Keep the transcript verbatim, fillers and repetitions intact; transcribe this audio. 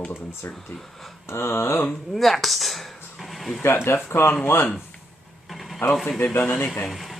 Of uncertainty. Um, Next! We've got DEFCON one. I don't think they've done anything.